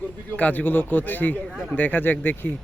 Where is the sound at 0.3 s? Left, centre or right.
Left.